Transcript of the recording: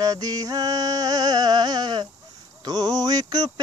नदी है, तू एक।